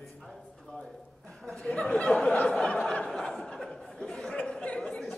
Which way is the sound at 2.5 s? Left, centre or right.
Centre.